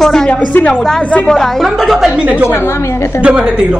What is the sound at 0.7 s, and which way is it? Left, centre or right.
A woman's voice, centre.